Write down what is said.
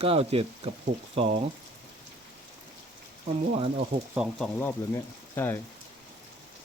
97 กับ 62เมื่อวานเอา62สองรอบเลยเนี่ย ใช่